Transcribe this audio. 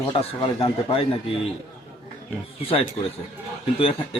হঠাৎ সকালে জানতে পাই নাকি সুসাইড করেছে, কিন্তু।